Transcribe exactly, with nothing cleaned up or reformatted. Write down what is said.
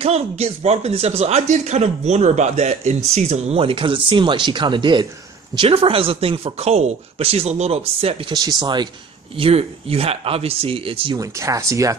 Kind of gets brought up in this episode. I did kind of wonder about that in season one because it seemed like she kind of did. Jennifer has a thing for Cole, but she's a little upset because she's like, you're, you have, obviously it's you and Cassie. You have